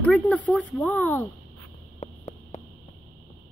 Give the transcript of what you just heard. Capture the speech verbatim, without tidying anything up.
Breaking the fourth wall.